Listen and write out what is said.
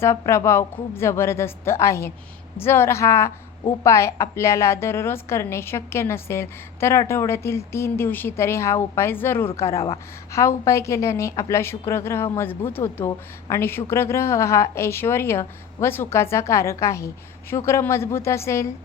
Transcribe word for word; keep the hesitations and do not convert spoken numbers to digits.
प्रभाव खूप जबरदस्त आहे. जर हा उपाय आपल्याला दररोज करणे शक्य नसेल तर आठवड्यातील तीन दिवशी तरी हा उपाय जरूर करावा. हा उपाय केल्याने आपला शुक्रग्रह मजबूत होतो आणि शुक्रग्रह हा ऐश्वर व सुखाचा कारक आहे. शुक्र मजबूत असेल.